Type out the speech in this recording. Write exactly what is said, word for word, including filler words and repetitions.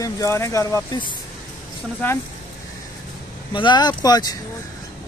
हम जा रहे हैं घर वापस। सुनसान, मज़ा आया आपको आज?